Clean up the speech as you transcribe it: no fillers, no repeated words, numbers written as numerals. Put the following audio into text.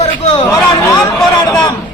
వరకు పోరాడదాం, పోరాడదాం.